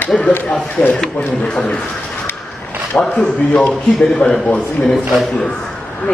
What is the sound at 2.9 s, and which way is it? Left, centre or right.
Speech, centre.